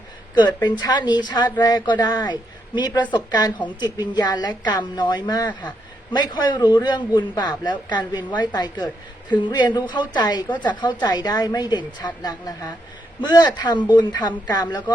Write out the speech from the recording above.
เกิดเป็นชาตินี้ชาติแรกก็ได้ มีประสบการณ์ของจิตวิญญาณและกรรมน้อยมากค่ะ ไม่ค่อยรู้เรื่องบุญบาปและการเวียนว่ายตายเกิด ถึงเรียนรู้เข้าใจก็จะเข้าใจได้ไม่เด่นชัดนักนะคะ เมื่อทำบุญทำกรรมแล้วก็